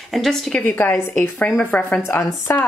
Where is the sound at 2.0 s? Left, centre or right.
Left.